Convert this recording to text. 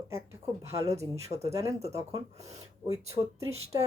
একটা খুব ভালো জিনিস হতো জানেন তো, তখন ওই 36টা।